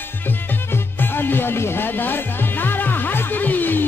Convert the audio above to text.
Ali Ali Haider, नारा हैदरी।